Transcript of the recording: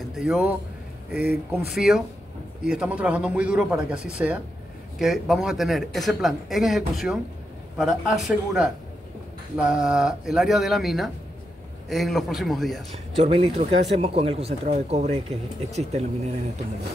Yo confío y estamos trabajando muy duro para que así sea, que vamos a tener ese plan en ejecución para asegurar el área de la mina en los próximos días. Señor ministro, ¿qué hacemos con el concentrado de cobre que existe en la minera en estos momentos?